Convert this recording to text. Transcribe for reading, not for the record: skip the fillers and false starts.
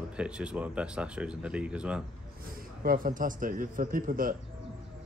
The pitch is one of the best Astros in the league as well. Well, fantastic. For people that